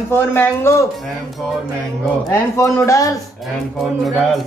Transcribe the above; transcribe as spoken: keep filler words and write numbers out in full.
For mango. M for mango. N for noodles. N for noodles.